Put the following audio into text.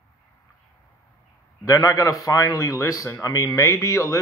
They're not going to finally listen. I mean, maybe